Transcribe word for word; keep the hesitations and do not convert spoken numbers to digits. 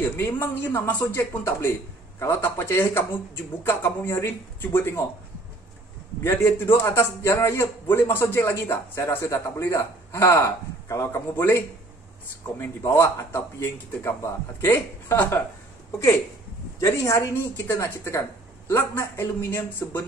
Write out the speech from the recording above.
Memang you nak masuk jack pun tak boleh. Kalau tak percaya, kamu buka kamu punya rim, cuba tengok. Biar dia duduk atas jalan raya, boleh masuk jack lagi tak? Saya rasa dah tak boleh dah. Ha, kalau kamu boleh, komen di bawah atau P M kita gambar. Okey? Okey. Jadi hari ni kita nak ceritakan lug nut aluminium sebenarnya.